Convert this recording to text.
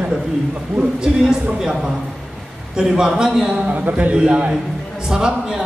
Babi. Cirinya seperti apa? Dari warnanya, dari sarafnya.